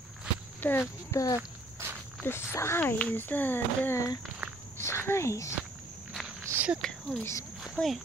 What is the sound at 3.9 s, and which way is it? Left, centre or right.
Speech, left.